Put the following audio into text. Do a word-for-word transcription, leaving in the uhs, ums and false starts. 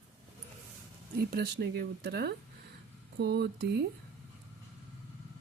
ಈ ಪ್ರಶ್ನೆಗೆ ಉತ್ತರ ಕೋತಿ.